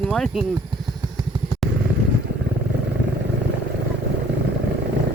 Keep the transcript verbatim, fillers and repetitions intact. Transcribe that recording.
Morning.